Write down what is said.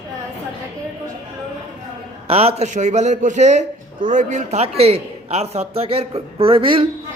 ছত্রাকের কোষে ক্লোরোফিল থাকে না। আচ্ছা, শৈবালের কোষে ক্লোরোফিল থাকে আর ছত্রাকের ক্লোরোফিল।